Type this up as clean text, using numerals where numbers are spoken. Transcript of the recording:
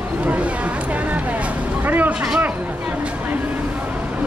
还60块。